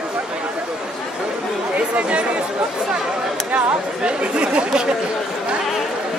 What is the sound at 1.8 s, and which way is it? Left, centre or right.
Chatter, right.